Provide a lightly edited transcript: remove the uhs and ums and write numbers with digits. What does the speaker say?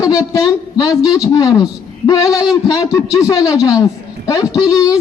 Sebepten vazgeçmiyoruz. Bu olayın takipçisi olacağız. Öfkeliyiz.